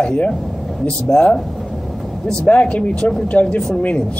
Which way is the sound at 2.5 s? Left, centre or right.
Left.